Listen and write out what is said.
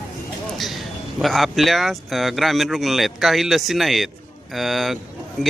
मग आपल्या ग्रामीण रुग्णालयात काही लसी नाही आहेत.